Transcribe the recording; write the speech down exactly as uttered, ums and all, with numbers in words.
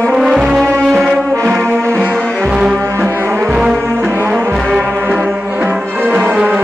(no speech)